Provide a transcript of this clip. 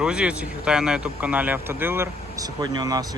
Друзі, всіх вітаю на YouTube каналі Автодилер. Сьогодні у нас